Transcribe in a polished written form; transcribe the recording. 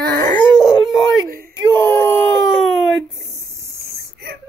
Oh my god!